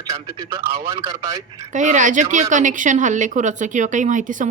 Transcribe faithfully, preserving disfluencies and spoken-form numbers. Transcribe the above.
शांततेचं आवाहन करतायत. काही राजकीय कनेक्शन हल्लेखोराचं किंवा काही माहिती समोर?